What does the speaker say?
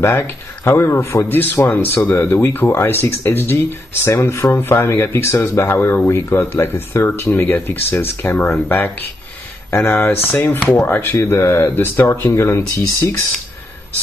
Back. However, for this one, so the Wiko i6 HD, same on front, 5 megapixels, but however we got like a 13 megapixels camera and back. And same for actually the Starking Galant T6.